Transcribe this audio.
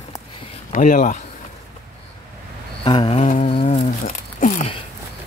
Olha lá. Ah.